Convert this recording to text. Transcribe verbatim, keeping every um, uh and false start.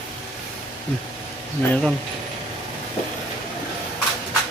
Hmm, meron.